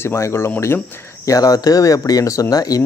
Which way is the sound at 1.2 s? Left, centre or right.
Left.